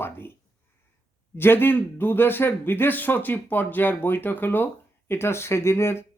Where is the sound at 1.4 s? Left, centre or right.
Left.